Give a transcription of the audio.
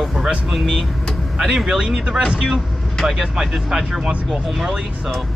For rescuing me. I didn't really need the rescue, but I guess my dispatcher wants to go home early, so.